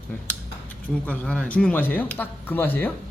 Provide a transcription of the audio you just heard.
네. 중국 가서 살아야 돼. 중국 맛이에요? 딱 그 맛이에요?